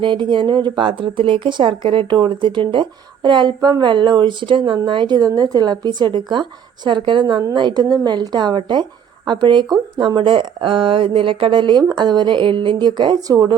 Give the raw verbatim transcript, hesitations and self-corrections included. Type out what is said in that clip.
അതിനായിട്ട് ഞാൻ ഒരു പാത്രത്തിലേക്ക് ശർക്കര ഇട്ട് കൊടുത്തിട്ടുണ്ട്. ഒരല്പം വെള്ളം ഒഴിച്ചിട്ട് നന്നായിട്ട് ഇതൊന്ന് തിളപ്പിച്ചെടുക്കുക. ശർക്കര നന്നായിട്ടൊന്ന് മെൽറ്റ് ആവട്ടെ. അപ്പോഴേക്കും നമ്മുടെ നിലക്കടലയും അതുപോലെ എള്ളിന്റെയൊക്കെ ചൂട്.